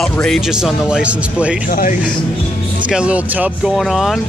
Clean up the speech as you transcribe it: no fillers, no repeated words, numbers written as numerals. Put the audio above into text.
Outrageous on the license plate. Nice. It's got a little tub going on.